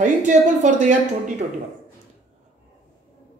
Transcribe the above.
Time table for the year 2021.